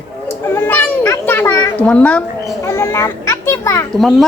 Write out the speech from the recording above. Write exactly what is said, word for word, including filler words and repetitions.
আমার নাম আতিবা। তোমার নাম? আমার নাম আতিবা। তোমার নাম?